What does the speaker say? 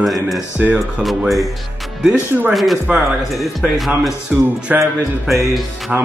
In that sail colorway. This shoe right here is fire. Like I said, this pays homage to Travis. It pays homage.